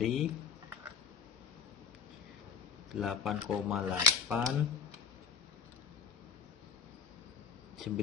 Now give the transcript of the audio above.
8,8,